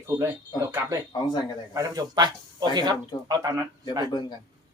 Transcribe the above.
ธูปเลยเดี๋ยวกลับเลย เอาสั่นกันเลยครับ ไปท่านผู้ชมไปโอเคครับ ไปท่านผู้ชม เอาตามนั้น เดี๋ยวไปเบิ่งกัน